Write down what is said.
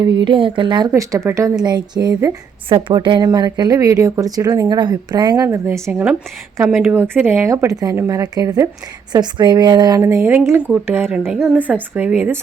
Video നിങ്ങൾക്ക് എല്ലാവർക്കും ഇഷ്ടപ്പെട്ടോ ഒന്ന് ലൈക്ക് ചെയ്ത് സപ്പോർട്ട് ചെയ്യാനും മറക്കല്ല്. വീഡിയോയെക്കുറിച്ചുള്ള നിങ്ങളുടെ അഭിപ്രായങ്ങളും നിർദ്ദേശങ്ങളും കമൻറ്റ് ബോക്സിൽ രേഖപ്പെടുത്താനും മറക്കരുത്. സബ്സ്ക്രൈബ് ചെയ്യാതെ കാണുന്ന ഏതെങ്കിലും കൂട്ടുകാരുണ്ടെങ്കിൽ ഒന്ന് സബ്സ്ക്രൈബ് ചെയ്ത്.